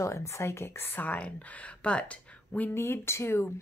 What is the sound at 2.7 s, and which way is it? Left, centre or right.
Speech, left.